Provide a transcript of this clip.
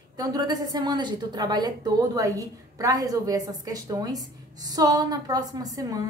Então, durante essa semana, gente, o trabalho é todo aí para resolver essas questões. Só na próxima semana.